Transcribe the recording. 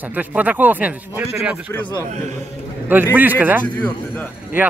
То есть протоколов нет до сих пор? Видимо, в призах. То есть близко, да? Четвертый, да.